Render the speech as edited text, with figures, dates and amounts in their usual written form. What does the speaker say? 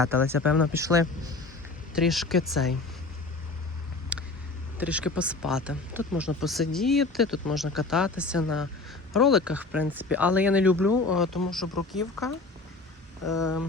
Каталися, певно, пішли трішки цей. Трішки поспати. Тут можна посидіти, тут можна кататися на роликах, в принципі, але я не люблю, тому що бруківка.